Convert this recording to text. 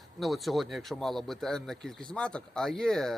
Ну от сьогодні, якщо мало бути енна кількість маток, а є.